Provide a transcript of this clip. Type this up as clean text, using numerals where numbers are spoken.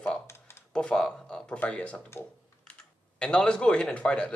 Both are perfectly acceptable. And now let's go ahead and try that.